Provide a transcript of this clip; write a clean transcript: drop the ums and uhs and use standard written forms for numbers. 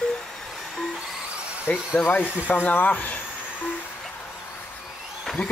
Et Device qui ferme la marche. Plus